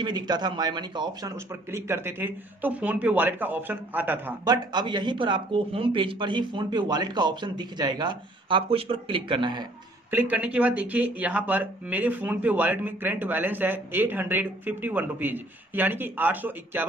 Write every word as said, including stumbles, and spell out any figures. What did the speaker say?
में दिखता था my money का ऑप्शन, उस पर क्लिक करते थे तो फोन पे वॉलेट का ऑप्शन आता था। बट अब यहीं पर आपको होम पेज पर ही फोन पे वॉलेट का ऑप्शन दिख जाएगा, आपको इस पर क्लिक करना है। क्लिक करने के बाद देखिए यहाँ पर मेरे फोन पे वॉलेट में करंट बैलेंस है eight hundred fifty one rupees, यानी कि आठ सौ इक्यावन।